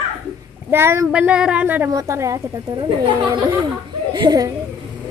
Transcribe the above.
Dan beneran ada motor ya, kita turunin.